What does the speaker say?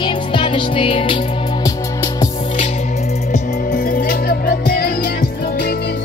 Станеш ти. Це книга про те, як зробити.